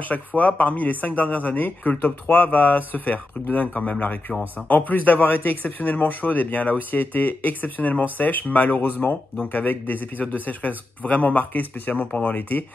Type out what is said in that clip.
Chaque fois, parmi les 5 dernières années, que le top 3 va se faire. Truc de dingue quand même la récurrence, hein. En plus d'avoir été exceptionnellement chaude, eh bien elle a aussi été exceptionnellement sèche, malheureusement, donc avec des épisodes de sécheresse vraiment marqués, spécialement pendant l'été.